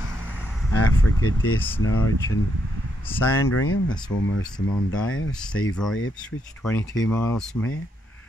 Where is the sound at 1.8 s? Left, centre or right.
Left.